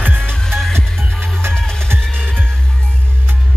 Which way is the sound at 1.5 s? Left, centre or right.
Left.